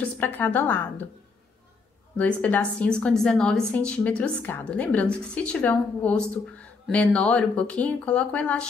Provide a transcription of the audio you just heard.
Para cada lado. Dois pedacinhos com 19 centímetros cada. Lembrando que se tiver um rosto menor um pouquinho, coloca o elástico.